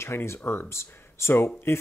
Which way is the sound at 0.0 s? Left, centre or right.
Left.